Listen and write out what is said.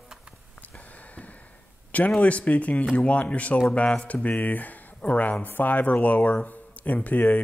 Generally speaking, you want your silver bath to be around 5 or lower in pH.